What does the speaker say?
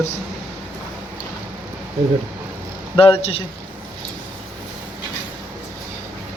దా వచ్చేసి.